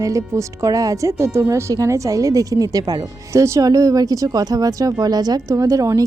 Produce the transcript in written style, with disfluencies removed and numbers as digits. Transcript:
Post করা আছে, তো তোমরা সেখানে চাইলে দেখে নিতে পারো। তো চলো এবার কিছু কথাবার্তা বলা যাক। তোমাদের অনেক।